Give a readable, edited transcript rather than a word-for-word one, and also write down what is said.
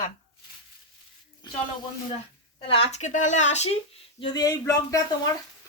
চলো বন্ধুরা, তাহলে আজকে তাহলে আসি। যদি এই ব্লগটা তোমার